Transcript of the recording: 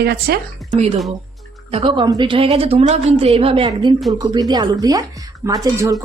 গেছে, নামিয়ে দেবো। দেখো কমপ্লিট হয়ে গেছে। তোমরাও কিন্তু এইভাবে একদিন ফুলকপি দিয়ে আলু দিয়ে মাছের ঝোল।